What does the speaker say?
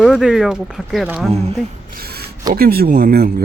보여드리려고 밖에 나왔는데 꺾임 시공하면.